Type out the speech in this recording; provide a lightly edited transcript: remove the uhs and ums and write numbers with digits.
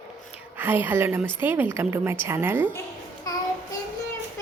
Hi, hello, నమస్తే, welcome to my channel.